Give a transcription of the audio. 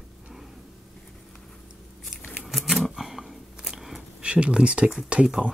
Should at least take the tape off.